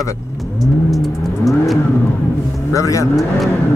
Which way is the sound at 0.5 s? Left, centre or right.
Centre.